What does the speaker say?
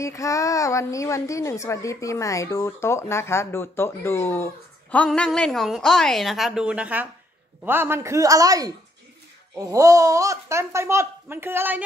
ค่ะ วันนี้วันที่1สวัสดีปีใหม่ดูโต๊ะนะคะ ดูโต๊ะดูห้องนั่งเล่นของอ้อยนะคะ ดูนะคะ ว่ามันคืออะไร โอ้โห เต็มไปหมด มันคืออะไรเนี่ย